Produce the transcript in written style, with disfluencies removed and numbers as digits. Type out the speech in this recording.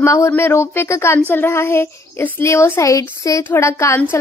माहूर में रोपवे का काम चल रहा है, इसलिए वो साइड से थोड़ा काम चल।